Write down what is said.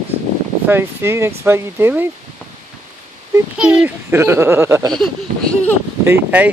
Very Phoenix, what are you doing? Hey, hey.